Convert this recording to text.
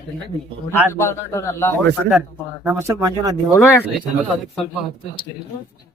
ನಮ್ಮ ಹೆಸರು ಮಂಜುನಾಥ್.